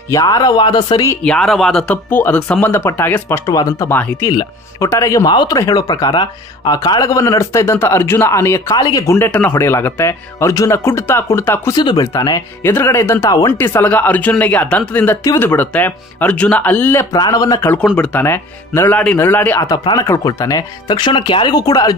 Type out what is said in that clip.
ಯಾರ ವಾದ ಸರಿ, ಯಾರ ವಾದ ತಪ್ಪು, ಅದಕ್ಕೆ ಸಂಬಂಧಪಟ್ಟ ಹಾಗೆ ಸ್ಪಷ್ಟವಾದಂಥ ಮಾಹಿತಿ ಇಲ್ಲ. ಒಟ್ಟಾರೆಯಾಗಿ ಮಾವುತರು ಹೇಳೋ ಪ್ರಕಾರ ಆ ಕಾಳಗವನ್ನು ನಡೆಸ್ತಾ ಇದ್ದಂಥ ಅರ್ಜುನ ಆನೆಯ ಕಾಲಿಗೆ ಗುಂಡೇಟನ್ನು ಹೊಡೆಯಲಾಗುತ್ತೆ. ಅರ್ಜುನ ಕುಡ್ತಾ ಕುಡ್ತಾ ಕುಸಿದು ಬೀಳ್ತಾನೆ. ಎದುರುಗಡೆ ಇದ್ದಂಥ ಒಂಟಿ ಸಲಗ ಅರ್ಜುನನಿಗೆ ಆ ದಂತದಿಂದ ತಿವಿದು ಬಿಡುತ್ತೆ. ಅರ್ಜುನ ಅಲ್ಲೇ ಪ್ರಾಣವನ್ನ ಕಳ್ಕೊಂಡು ಬಿಡ್ತಾನೆ. ನರಳಾಡಿ ನರಳಾಡಿ ಆತ ಪ್ರಾಣ ಕಳ್ಕೊಳ್ತಾನೆ. ತಕ್ಷಣಕ್ಕೆ ಯಾರಿಗೂ ಕೂಡ